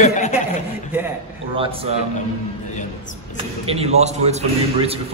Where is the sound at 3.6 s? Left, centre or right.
Centre.